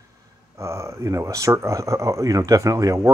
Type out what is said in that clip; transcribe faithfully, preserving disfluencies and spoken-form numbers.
uh, you know, a cert, uh, uh, you know, definitely a work.